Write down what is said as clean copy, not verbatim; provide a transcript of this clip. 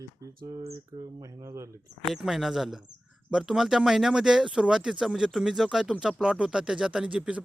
जीपीचं एक महिना झालं की. एक महिना झालं. बरं, तुम्हाला त्या महिन्यामध्ये सुरुवातीचं म्हणजे तुम्ही जो काय तुमचा प्लॉट होता त्याच्यात आणि जीपीचं.